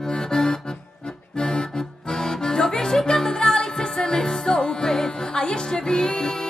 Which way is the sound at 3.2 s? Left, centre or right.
Left.